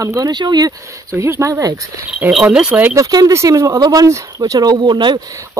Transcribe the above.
I'm going to show you. So here's my legs. On this leg, they're kind of the same as my other ones, which are all worn out.